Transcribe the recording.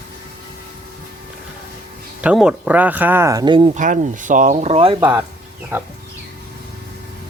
ทั้งหมดราคา 1,200 บาทนะครับ